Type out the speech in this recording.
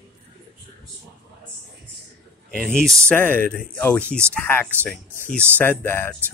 And he said, oh, he's taxing. He said that.